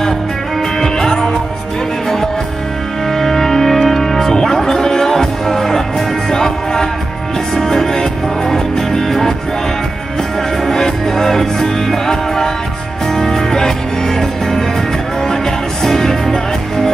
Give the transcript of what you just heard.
Well, I don't want to spend it alone. So I'm coming over, I hope it's alright. Listen for me pulling into your drive. Look out your window, you see my lights. Baby, I gotta see you tonight.